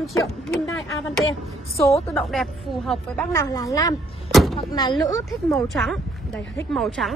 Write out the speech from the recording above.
Triệu Hyundai Avante số tự động đẹp, phù hợp với bác nào là nam hoặc là nữ thích màu trắng. Đây, thích màu trắng.